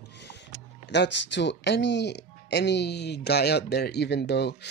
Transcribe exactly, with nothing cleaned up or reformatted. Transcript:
That's to any any guy out there, even though.